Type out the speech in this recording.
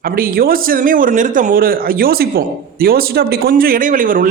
அப்படி யோசிச்சதுமே ஒரு நிறுத்தம், ஒரு யோசிப்போம். யோசிச்சுட்டு அப்படி கொஞ்சம் இடைவெளி வரும்.